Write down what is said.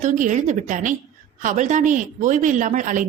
தூங்கி எழுந்து விட்டானே. அவள்தானே ஓய்வு இல்லாமல் அலைந்தாள்.